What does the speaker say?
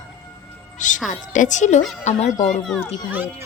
স্বাদটা ছিল আমার বড় বৌদি ভাইয়ের।